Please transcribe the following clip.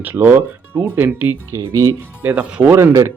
లో 220 kV లేదా 400.